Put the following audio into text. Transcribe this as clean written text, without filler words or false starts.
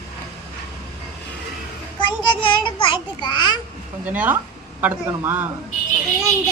கொஞ்ச நேரம் பார்த்துக்க. கொஞ்ச நேரம் படுத்துக்கணுமா?